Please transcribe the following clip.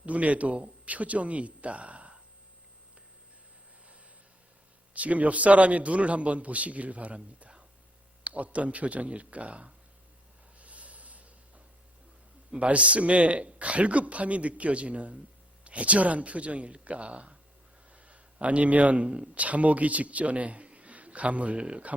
눈에도 표정이 있다. 지금 옆 사람의 눈을 한번 보시기를 바랍니다. 어떤 표정일까? 말씀의 갈급함이 느껴지는 애절한 표정일까? 아니면 잠오기 직전에 가물가물.